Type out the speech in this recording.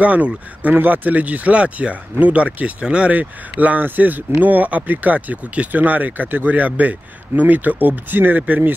Sloganul "Învață legislația, nu doar chestionare", lansez noua aplicație cu chestionare categoria B, numită Obținere permis.